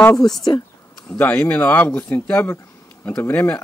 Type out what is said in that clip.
Августе? Да, именно август-сентябрь, это время.